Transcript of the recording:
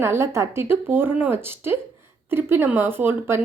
நல்லா தட்டிட்டு பூரணம் வச்சுட்டு திருப்பி நம்ம ஃபோல்டு பண்ணி.